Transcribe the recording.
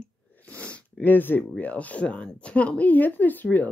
Is it real, son? Tell me if it's real.